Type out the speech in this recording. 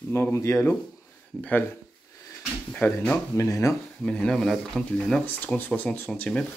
ال norme ديالو بحال هنا، من هنا، من هاد القنت لهنا خص تكون 60 سنتيمتر.